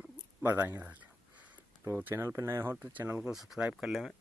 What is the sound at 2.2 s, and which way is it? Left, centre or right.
Speech, right.